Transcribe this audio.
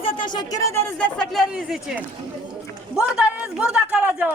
Teşekkür ederiz destekleriniz için. Buradayız, burada kalacağız.